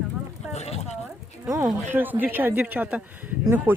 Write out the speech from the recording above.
О, щось дівчата не хочуть.